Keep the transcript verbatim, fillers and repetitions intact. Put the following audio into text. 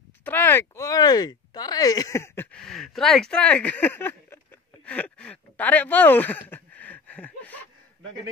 Strike, woi, tarik. Strike, strike. Tarik, Po.